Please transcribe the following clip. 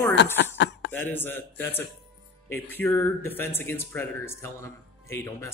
Orange. That's a pure defense against predators, telling them, hey, don't mess.